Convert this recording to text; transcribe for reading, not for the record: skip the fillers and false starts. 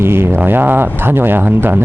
다녀야 한다는.